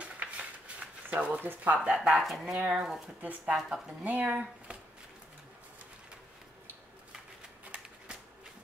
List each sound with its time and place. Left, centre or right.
0.0 s a sound: right
1.4 s speech: right
2.0 s speech: centre; by 3.5 s right
3.5 s speech: centre
4.0 s speech: right